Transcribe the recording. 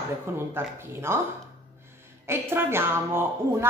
Con un tappino e troviamo una.